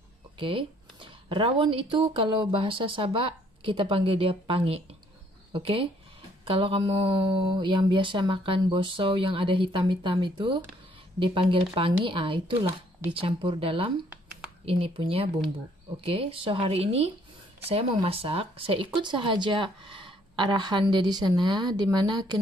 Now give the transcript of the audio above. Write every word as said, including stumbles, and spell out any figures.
Okey. Rawon itu kalau bahasa Sabah kita panggil dia pangi. Okey. Kalau kamu yang biasa makan bosou yang ada hitam-hitam itu dipanggil pangi, ah itulah dicampur dalam ini punya bumbu. Okey. So hari ini saya mau masak, saya ikut sahaja arahan dia di sana, di mana.